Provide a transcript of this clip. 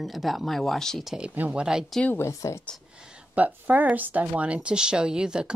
About my washi tape and what I do with it. But first, I wanted to show you the